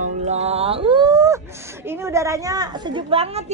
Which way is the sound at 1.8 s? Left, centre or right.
Centre.